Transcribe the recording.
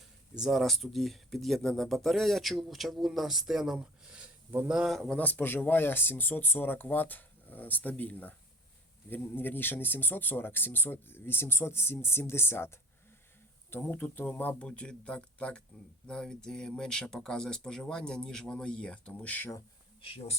І зараз туди під'єднана батарея чавунна з теном. Вона споживає 740 Вт стабільно. Вірніше, не 740, 700, 870. Тому тут, мабуть, так навіть менше показує споживання, ніж воно є. Тому що ще ось.